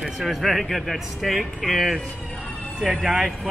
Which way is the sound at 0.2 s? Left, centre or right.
Centre.